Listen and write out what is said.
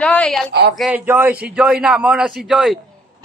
Joy. Okay, Joy, si Joy na, mo na si Joy.